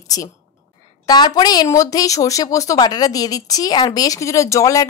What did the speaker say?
তারপরে এর মধ্যেই সর্ষে পোস্ত বাটাটা দিয়ে দিচ্ছি আর বেশ কিছুটা জল অ্যাড।